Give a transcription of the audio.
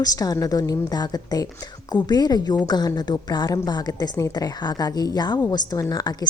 ಅದೃಷ್ಟ ಅನ್ನೋದು ನಿಮ್ದಾಗುತ್ತೆ. ಕುಬೇರ ಯೋಗ ಅನ್ನೋದು ಪ್ರಾರಂಭ ಆಗುತ್ತೆ ಸ್ನೇಹಿತರೆ. ಹಾಗಾಗಿ ಯಾವ ವಸ್ತುವನ್ನು ಆಕೆ